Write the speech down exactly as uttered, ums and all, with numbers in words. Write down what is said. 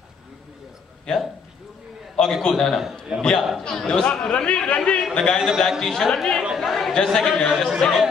Yeah? Okay, cool. No, no. Yeah. There was Ranveer, Ranveer. The guy in the black t-shirt. Just a second, guys. Just a second.